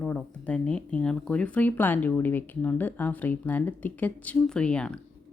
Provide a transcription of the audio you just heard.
അതോടൊപ്പം തന്നെ നിങ്ങൾക്കൊരു ഫ്രീ പ്ലാന്റ് കൂടി വെക്കുന്നുണ്ട്. ആ ഫ്രീ പ്ലാന്റ് തികച്ചും ഫ്രീ ആണ്.